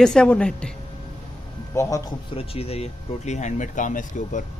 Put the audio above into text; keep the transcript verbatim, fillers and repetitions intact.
ये है वो नेट है, बहुत खूबसूरत चीज़ है ये, टोटली हैंडमेड काम है इसके ऊपर।